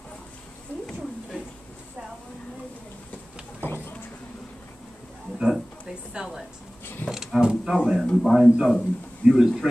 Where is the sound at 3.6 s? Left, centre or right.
Left.